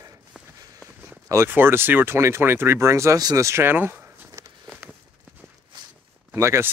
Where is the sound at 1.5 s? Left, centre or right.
Right.